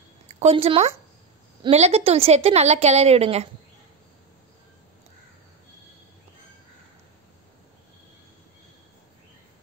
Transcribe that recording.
கொஞ்சமாக மிளகுத்தூள் சேர்த்து நல்லா கிளறி விடுங்க.